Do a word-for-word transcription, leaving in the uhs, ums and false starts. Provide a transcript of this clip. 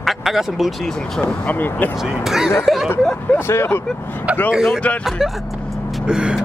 I, I got some blue cheese in the trunk. I mean, blue cheese. Chill. Don't, don't judge me.